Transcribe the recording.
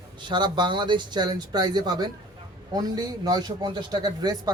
সারা Bangladesh challenge প্রাইজে পাবেন only 950 টাকা ড্রেস।